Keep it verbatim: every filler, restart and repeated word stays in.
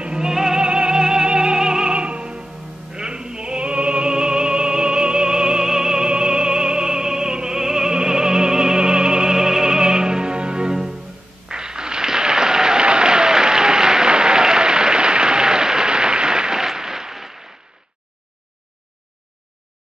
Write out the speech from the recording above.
Che